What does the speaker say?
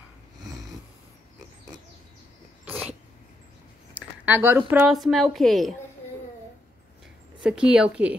Agora o próximo é o quê? Isso aqui é o quê?